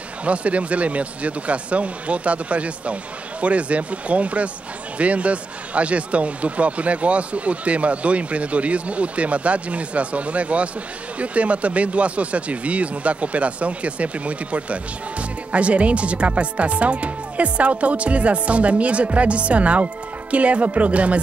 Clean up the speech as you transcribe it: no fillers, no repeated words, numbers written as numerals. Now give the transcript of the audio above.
Nós teremos elementos de educação voltado para a gestão. Por exemplo, compras, vendas, a gestão do próprio negócio, o tema do empreendedorismo, o tema da administração do negócio e o tema também do associativismo, da cooperação, que é sempre muito importante. A gerente de capacitação ressalta a utilização da mídia tradicional, que leva programas